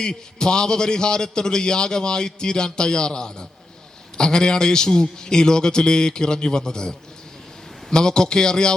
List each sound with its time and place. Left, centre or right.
0.0 s a man's voice: centre